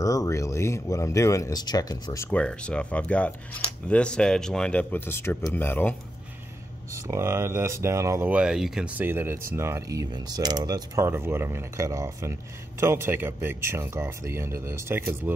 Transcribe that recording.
Really, what I'm doing is checking for square. So if I've got this edge lined up with a strip of metal, slide this down all the way, you can see that it's not even. So that's part of what I'm going to cut off. And don't take a big chunk off the end of this. Take as little.